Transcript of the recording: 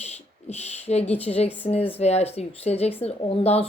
İşe geçeceksiniz veya işte yükseleceksiniz. Ondan